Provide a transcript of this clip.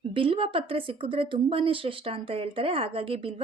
ಬಿಲ್ವ ಪತ್ರೆ ಸಿಕ್ಕಿದ್ರೆ ತುಂಬಾ ಶ್ರೇಷ್ಠ ಅಂತ ಹೇಳ್ತಾರೆ. ಹಾಗಾಗಿ ಬಿಲ್ವ.